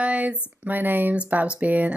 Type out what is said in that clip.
Guys, my name's Babs Beahen.